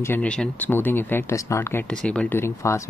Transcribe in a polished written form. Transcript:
Generation smoothing effect does not get disabled during fast.